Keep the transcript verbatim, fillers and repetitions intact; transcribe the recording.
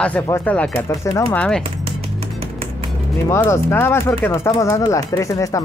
Ah, se fue hasta la catorce, no mames. Ni modos, nada más porque nos estamos dando las tres en esta.